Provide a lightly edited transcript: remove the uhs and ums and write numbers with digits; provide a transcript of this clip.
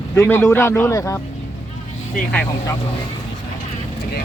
ดูเมนูด้านนู้นเลยครับ สี่ไข่ของจ๊อบเหรอ